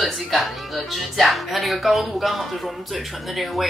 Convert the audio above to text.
设计感的一个支架。它这个高度刚好就是我们嘴唇的这个位。